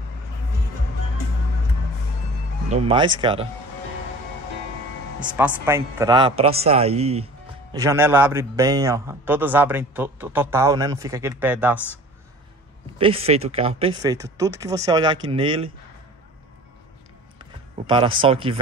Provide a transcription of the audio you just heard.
No mais, cara, espaço pra entrar, pra sair. A janela abre bem, ó. Todas abrem total, né? Não fica aquele pedaço. Perfeito o carro, perfeito. Tudo que você olhar aqui nele. O para-sol que